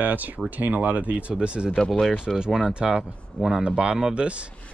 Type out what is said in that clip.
That retain a lot of the heat, so this is a double layer. So there's one on top, one on the bottom of this.